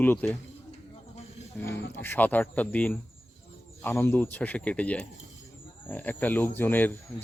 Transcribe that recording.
গুলোতে 7-8টা দিন আনন্দ উচ্ছ্বাসে কেটে যায়। একটা লোকজনের।